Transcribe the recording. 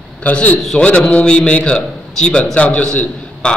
可是所谓的 Movie Maker 基本上就是把